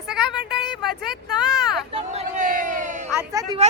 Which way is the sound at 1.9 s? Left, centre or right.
Centre.